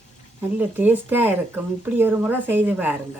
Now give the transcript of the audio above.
நல்ல டேஸ்ட்டாக இருக்கும். இப்படி ஒரு முறை செய்து பாருங்கள்.